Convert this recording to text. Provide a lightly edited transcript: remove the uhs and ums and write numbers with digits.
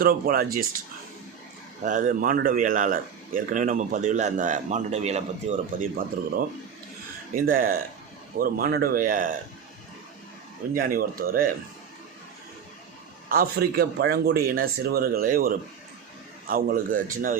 Anthropologist, அதாவது மானுடவியலாளர். ஏற்கனவே நம்ம பதிவில் அந்த மானுடவியலை பற்றி ஒரு பதிவு பார்த்துருக்குறோம். இந்த ஒரு மானுடவிய விஞ்ஞானி ஒருத்தர் ஆப்பிரிக்க பழங்குடியின சிறுவர்களை அவங்களுக்கு சின்ன